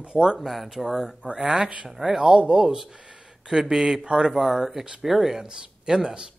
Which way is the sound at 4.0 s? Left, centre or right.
Right.